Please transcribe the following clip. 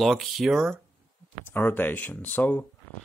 Lock here rotation. So